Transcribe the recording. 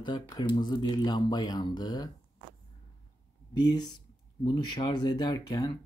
Kırmızı bir lamba yandı. Biz bunu şarj ederken